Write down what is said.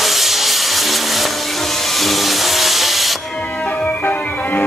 (no speech)